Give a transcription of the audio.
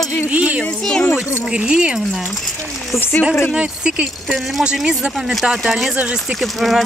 Львів, Луцьк, Рівне. Дехто навіть стільки не може міст запам'ятати, а Ліза вже стільки.